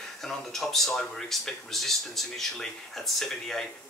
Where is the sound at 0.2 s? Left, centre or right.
Centre.